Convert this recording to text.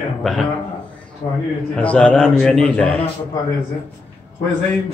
هەزاران وێنەی لایە. بپارێزێ. خۆی.